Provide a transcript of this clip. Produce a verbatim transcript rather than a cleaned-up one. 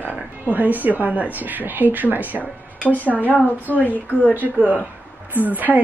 我很喜欢的，其实黑芝麻馅儿。我想要做一个这个紫菜。